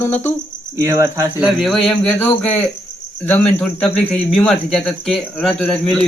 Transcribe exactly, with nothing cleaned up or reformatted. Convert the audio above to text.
નતું. એ વાત હાચી. એટલે વેવાઈ એમ કહેતો કે જમીન થોડી તકલીફ થઈ, બીમાર થઈ જતા કે રાતો રાત મેલી.